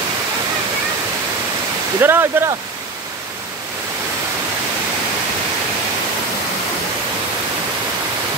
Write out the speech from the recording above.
इधर आओ, इधर आओ।